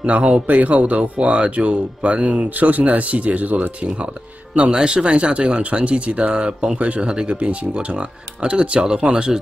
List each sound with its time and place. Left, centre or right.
0.5 s speech: right
2.5 s speech: right
4.6 s speech: right